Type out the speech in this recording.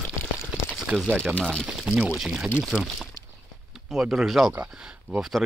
Сказать, она не очень годится. Ну, во-первых, жалко. Во-вторых,